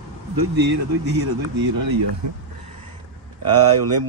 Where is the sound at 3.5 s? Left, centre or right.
Right.